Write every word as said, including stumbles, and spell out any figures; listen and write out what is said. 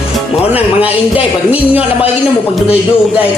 Mao nang mga inday, pag minyo na ba mo pagdugay-dugay.